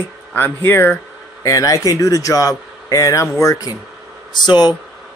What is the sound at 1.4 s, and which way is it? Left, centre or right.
A man's voice, left.